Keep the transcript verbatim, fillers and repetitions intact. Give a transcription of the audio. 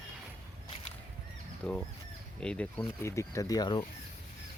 তো এই দেখুন, এই দিকটা দিয়ে আরও।